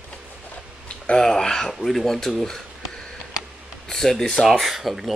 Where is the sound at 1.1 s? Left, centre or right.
Centre.